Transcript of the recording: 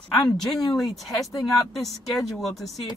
I'm genuinely testing out this schedule to see if